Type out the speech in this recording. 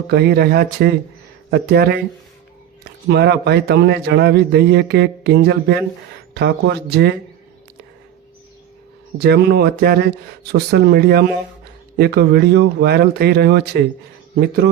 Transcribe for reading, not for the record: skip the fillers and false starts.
કહી રહ્યા છે. અત્યારે મારા ભાઈ, તમને જણાવી દઈએ કે કિંજલબેન ઠાકોર જેમનો અત્યારે સોશિયલ મીડિયામાં એક વિડીયો વાયરલ થઈ રહ્યો છે મિત્રો.